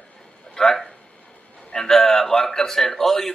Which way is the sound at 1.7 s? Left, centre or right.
Left.